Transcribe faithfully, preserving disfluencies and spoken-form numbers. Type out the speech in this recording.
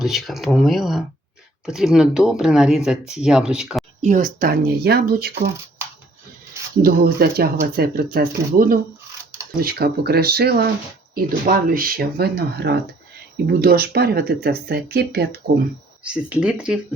Яблучка помила. Потрібно добре нарізати ці яблучка. І останнє яблучко. Довго затягувати цей процес не буду. Яблучка покришила і добавлю ще виноград. І буду ошпарювати це все кип'ятком. шість літрів.